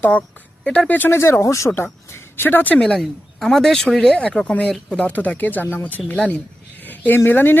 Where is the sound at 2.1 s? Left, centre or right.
Left.